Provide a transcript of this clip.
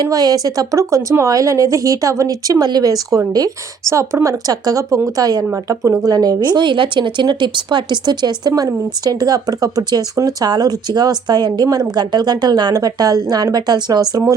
వేసేటప్పుడు కొంచెం ఆయిల్ అనేది హీట్ అవ్వనిచ్చి మళ్ళీ వేసుకోండి. సో అప్పుడు మనకు చక్కగా పొంగుతాయి అన్నమాట పునుగులు అనేవి. సో ఇలా చిన్న చిన్న టిప్స్ పాటిస్తూ చేస్తే మనం ఇన్స్టెంట్గా అప్పటికప్పుడు చేసుకున్న చాలా రుచిగా వస్తాయండి. మనం గంటలు గంటలు నానబెట్టాల్సిన అవసరము.